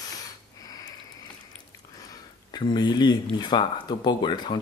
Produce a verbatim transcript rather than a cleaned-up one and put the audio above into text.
这每一粒米饭都包裹着汤。